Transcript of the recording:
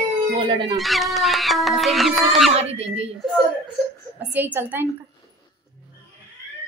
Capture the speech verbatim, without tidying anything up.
वो लड़ना, बस एक दूसरे को मार ही देंगे ये, बस यही चलता है इनका।